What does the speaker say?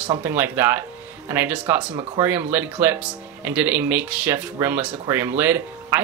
Something like that. And I just got some aquarium lid clips and did a makeshift rimless aquarium lid. I